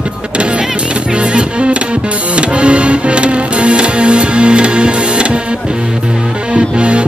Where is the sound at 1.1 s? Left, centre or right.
Right.